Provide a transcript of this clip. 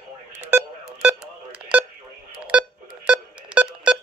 Morning, several rounds of moderate to heavy rainfall, with a few embedded thunderstorms.